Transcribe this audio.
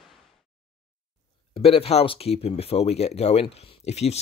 A bit of housekeeping before we get going. If you've